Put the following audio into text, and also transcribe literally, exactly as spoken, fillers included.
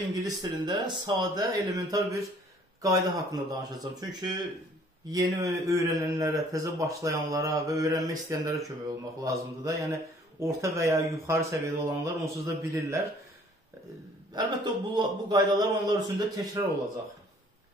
İngilis dilində sadə, elementar bir qayda haqqında danışacağam. Çünki yeni öyrənənlərə, təzə başlayanlara və öyrənmək istəyənlərə kömək olmaq lazımdır da. Yəni orta və ya yuxarı səviyyədə olanlar onsuz da bilirlər. Əlbəttə bu, bu qaydalar onlar üçün də təkrar olacaq.